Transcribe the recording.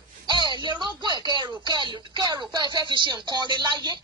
Ẹ lè rógùn ẹ̀ kẹ́ ẹ rò pé ẹ fẹ́ fi ṣe nǹkan rẹ̀ láyé.